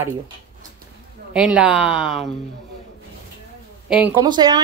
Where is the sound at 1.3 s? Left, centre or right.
Centre.